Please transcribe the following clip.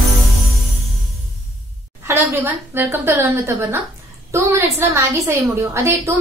Hello everyone, welcome to Learn with Aparna. 2 மினிட்ஸ்ல Maggi செய்ய முடியும். அதே 2